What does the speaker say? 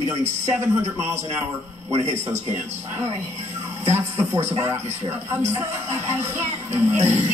Doing 700 miles an hour when it hits those cans. All right. That's the force of our atmosphere. I'm so, I can't.